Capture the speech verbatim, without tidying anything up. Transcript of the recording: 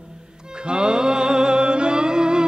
Kanım.